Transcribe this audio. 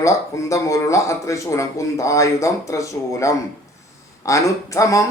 കുന്തം പോലുള്ള ആ ത്രിശൂലം, കുന്തായുധം ത്രിശൂലം. അനുത്തമം.